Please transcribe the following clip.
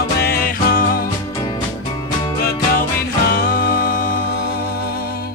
Way home. We're going home.